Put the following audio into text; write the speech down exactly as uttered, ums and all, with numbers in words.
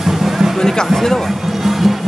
Nika xasida.